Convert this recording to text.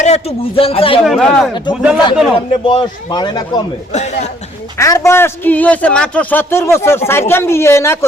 একটু বুঝান চাই, একটু বুঝান। এমনি বয়স বাড়ে না কমে? আর বয়স কি হয়েছে? মাত্র 70 বছর, চারখান বিয়ে না।